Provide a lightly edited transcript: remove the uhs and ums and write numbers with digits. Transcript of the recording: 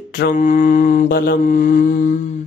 திருச்சிற்றம்பலம்.